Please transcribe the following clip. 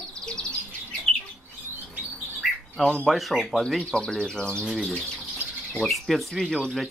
А он большого подвинь поближе, он не видит. Вот спецвидео для